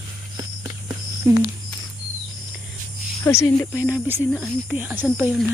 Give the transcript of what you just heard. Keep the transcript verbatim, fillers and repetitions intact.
Hmm. Kasi hindi pa hinarvest ni na auntie. Asan pa yun?